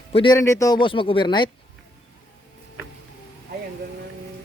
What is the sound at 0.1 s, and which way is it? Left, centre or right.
A man's voice, centre.